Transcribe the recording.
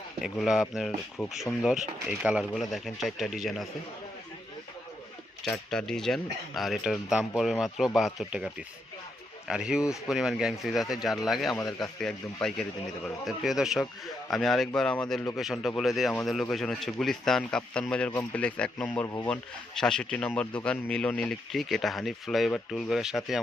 এগুলা আপনার খুব সুন্দর, এই কালারগুলো দেখেন, চারটা ডিজাইন আছে, চারটা ডিজাইন। আর এটার দাম পড়বে মাত্র 72 টাকা পিস। আর হিউজ পরিমাণ গ্যাং সুইচ আছে, যার লাগে আমাদের কাছ থেকে একদম পাইকারিতে নিতে পারবে। তো প্রিয় দর্শক, আমি আরেকবার আমাদের লোকেশনটা বলে দিই। আমাদের লোকেশন হচ্ছে গুলিস্তান কাপ্তান বাজার কমপ্লেক্স, 1 নম্বর ভবন, 67 নম্বর দোকান, মিলন ইলেকট্রিক। এটা হানিফ ফ্লাইওভার টুলঘরের সাথে।